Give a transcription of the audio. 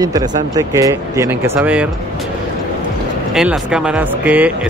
Interesante que tienen que saber en las cámaras que